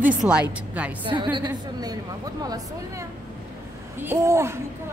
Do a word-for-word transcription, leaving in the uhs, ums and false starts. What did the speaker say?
This light, guys. Да, вот это все нельма. Вот малосольные. О!